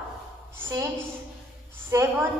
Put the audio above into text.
6, 7.